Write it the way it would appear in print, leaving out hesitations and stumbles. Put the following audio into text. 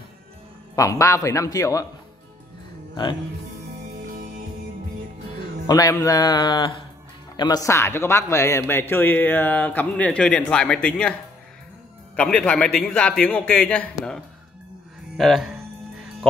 Khoảng 3,5 triệu á. Đấy. Hôm nay em xả cho các bác về chơi, cắm chơi điện thoại máy tính nhá. Cắm điện thoại máy tính ra tiếng ok nhá. Đó. Đây này.